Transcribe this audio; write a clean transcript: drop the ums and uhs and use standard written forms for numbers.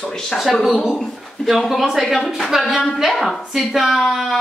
Sur les chapeaux de roue. Et on commence avec un truc qui va bien me plaire. C'est un